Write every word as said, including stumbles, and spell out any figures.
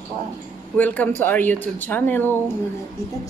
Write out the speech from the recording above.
Welcome to our YouTube channel. Tita.